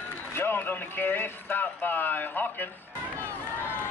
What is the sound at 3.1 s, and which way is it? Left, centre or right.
Run, left.